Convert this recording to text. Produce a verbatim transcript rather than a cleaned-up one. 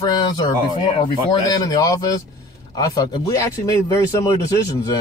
Oh, Or before, or yeah, fuck that shit. before then in the office, I fucked. We actually made very similar decisions.